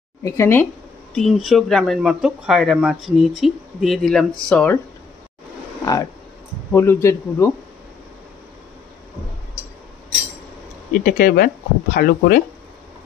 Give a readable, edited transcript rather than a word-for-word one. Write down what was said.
এখানে 300 গ্রামের মতো খয়রা মাছ নিয়েছি, দিয়ে দিলাম সল্ট আর হলুদের গুঁড়ো। এটাকে এবার খুব ভালো করে